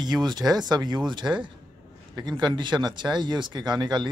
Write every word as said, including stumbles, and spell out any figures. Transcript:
Used है, सब used है, लेकिन कंडीशन अच्छा है। ये उसके गाने का।